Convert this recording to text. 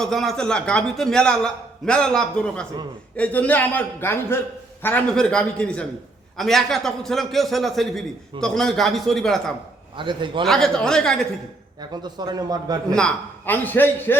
জানা আছে, গাভীতে মেলা মেলা লাভজনক আছে। এই জন্য আমার গাভী ফের ফার্মে ফের গাভী কিনেছি আমি। আমি একা তখন ছিলাম, কেউ ছিল ছেলে ফিরি, তখন আমি গাভী চড়ি বেড়াতাম। আগে থেকে? আগে তো, অনেক আগে থেকে। এখন তো সরাইনে মাঠ ঘাট নেই। না, আমি সেই।